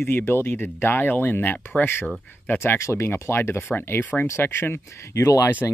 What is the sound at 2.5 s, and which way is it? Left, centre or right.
Speech, left.